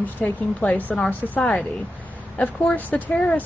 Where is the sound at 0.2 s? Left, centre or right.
Left.